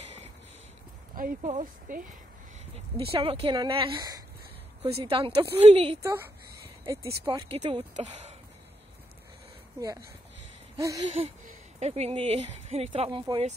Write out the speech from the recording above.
Ai posti, diciamo che non è così tanto pulito e ti sporchi tutto. Yeah. E quindi mi ritrovo un po' in